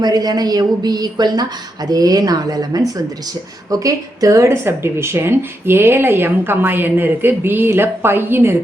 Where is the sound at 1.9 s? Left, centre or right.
Right.